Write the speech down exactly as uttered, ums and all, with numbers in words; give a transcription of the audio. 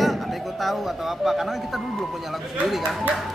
Andai Kau Tahu atau apa, karena kita dulu belum punya lagu sendiri kan.